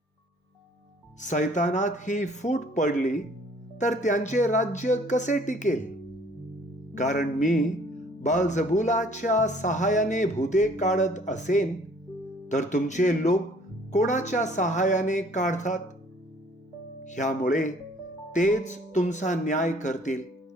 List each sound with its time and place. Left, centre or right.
1.2 s speech: left
6.9 s speech: left
17.0 s speech: left